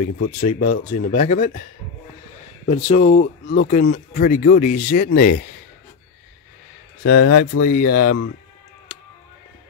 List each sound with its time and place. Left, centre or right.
0.4 s speech: left
2.7 s speech: left
7.0 s speech: left